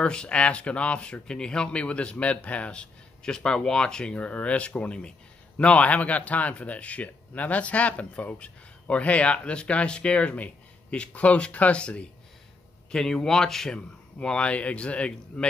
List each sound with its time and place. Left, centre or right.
0.0 s a man's voice: centre
12.9 s a man's voice: centre